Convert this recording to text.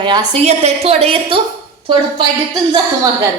असं येतंय, थोडं येतो, थोडं पाय देतून जातो माघारी.